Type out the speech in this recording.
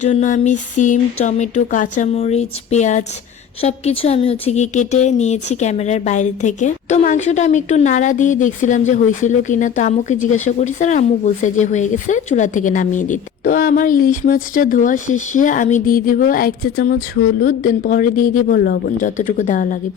জন্য আমি সিম, টমেটো, কাঁচামরিচ, পেঁয়াজ সব কিছু আমি হচ্ছে গিয়ে কেটে নিয়েছি ক্যামেরার বাইরে থেকে। তো মাংসটা আমি একটু নাড়া দিয়ে দেখছিলাম যে হয়েছিল কিনা। তো আম্মুকে জিজ্ঞাসা করি স্যার, আম্মু বলছে যে হয়ে গেছে, চুলা থেকে নামিয়ে দিতে। তো আমার ইলিশ মাছটা ধোয়া শেষে আমি দিয়ে দিব 1 চা চামচ হলুদ, দেন পরে দিয়ে দিব লবণ যতটুকু দেওয়া লাগে।